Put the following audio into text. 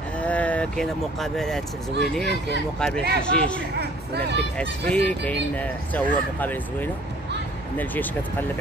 كاين مقابلات زوينين، كاين مقابله الجيش اولمبيك اسفي، كاين حتى هو مقابله زوينة، ان الجيش كتقلب.